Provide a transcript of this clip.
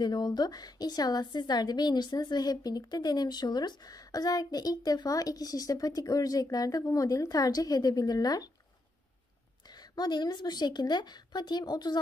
Oldu. İnşallah sizler de beğenirsiniz ve hep birlikte denemiş oluruz. Özellikle ilk defa iki şişle patik örecekler de bu modeli tercih edebilirler. Modelimiz bu şekilde. Patiğim 36.